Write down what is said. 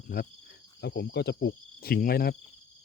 นะครับ แล้วผมก็จะปลูกขิงไว้นะครับ